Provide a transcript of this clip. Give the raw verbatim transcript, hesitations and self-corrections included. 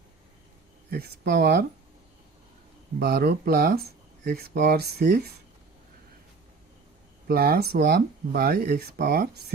X power বারো plus X power six plus one by X power.